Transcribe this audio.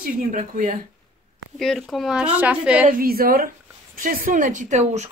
Ci w nim brakuje? Biurko masz, Tam będzie szafy. Telewizor. Przesunę ci te łóżko.